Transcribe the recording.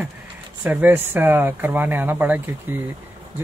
Service करवाने आना पड़ा क्योंकि।